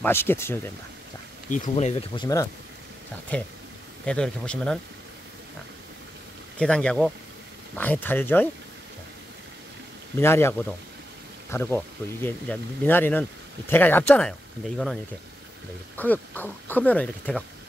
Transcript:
맛있게 드셔야 됩니다. 자, 이 부분에 이렇게 보시면은, 자, 대도 이렇게 보시면은, 자, 계단기하고 많이 다르죠? 자, 미나리하고도 다르고, 또 이게 이제 미나리는 대가 얇잖아요. 근데 이거는 이렇게 크면은 이렇게 대가